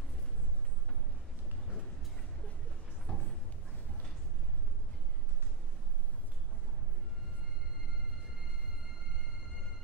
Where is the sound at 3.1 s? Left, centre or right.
Centre.